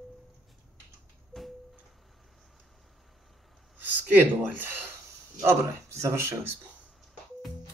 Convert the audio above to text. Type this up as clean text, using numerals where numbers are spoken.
Skidu valjda. Dobro je, završili smo.